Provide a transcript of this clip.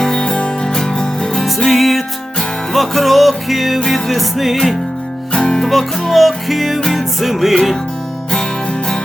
Світ два кроки від весни, два кроки від зими.